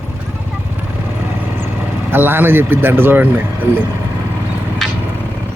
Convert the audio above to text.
అలా నాన్న చెప్పిద్దంట చూడండి మళ్ళీ.